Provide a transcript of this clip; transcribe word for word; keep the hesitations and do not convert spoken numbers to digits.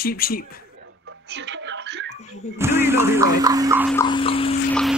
Sheep, sheep. Do you know the way?